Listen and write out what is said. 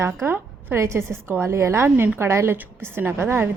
దాకా ఫ్రై చేసేసుకోవాలి. ఎలా నేను కడాయిలో చూపిస్తున్నా కదా, అవి.